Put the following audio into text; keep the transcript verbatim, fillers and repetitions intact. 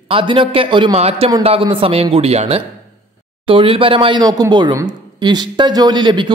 അതിനൊക്കെ ഒരു മാറ്റമുണ്ടാകുന്ന സമയം കൂടിയാണ്. തൊഴിൽപരമായി നോക്കുമ്പോഴും ഇഷ്ടജോലി ലഭിക്കുക.